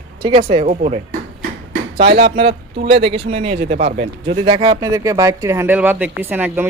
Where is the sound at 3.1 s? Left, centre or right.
Right.